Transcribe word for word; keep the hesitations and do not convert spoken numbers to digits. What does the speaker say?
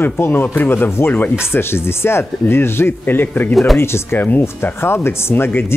Полного привода Volvo икс си шестьдесят лежит электрогидравлическая муфта Haldex с многодисковым.